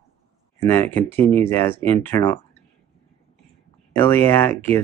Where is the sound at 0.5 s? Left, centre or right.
Centre.